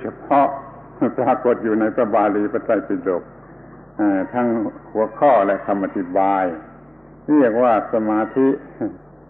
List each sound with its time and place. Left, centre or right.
0.0 s a man's voice: centre